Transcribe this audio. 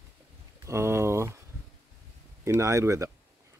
In Ayurveda.